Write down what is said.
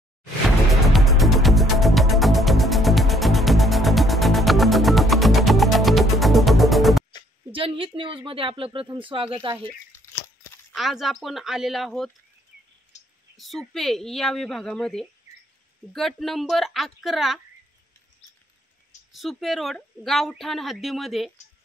जनहित न्यूजमध्ये आपलं प्रथम स्वागत आहे. आज आपण आलेलो आहोत सुपे या विभागामध्ये, गट नंबर 11, सुपे रोड, गावठाण हद्दीमध्ये.